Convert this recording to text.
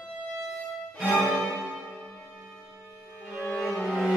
(no speech)